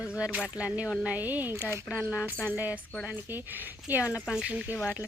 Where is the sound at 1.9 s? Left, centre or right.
Centre.